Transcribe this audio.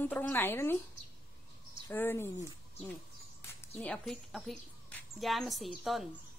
ตรงไหนแล้วนี่ เออ นี่ นี่ นี่ นี่เอาพริกย้ายมาสี่ต้น